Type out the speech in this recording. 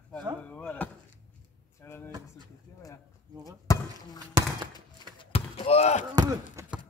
Yo'q.